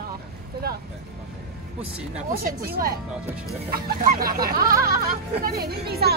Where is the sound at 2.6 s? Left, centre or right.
Right.